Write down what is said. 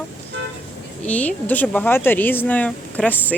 І дуже багато різної краси.